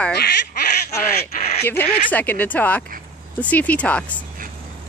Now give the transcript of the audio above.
All right, give him a second to talk. Let's see if he talks.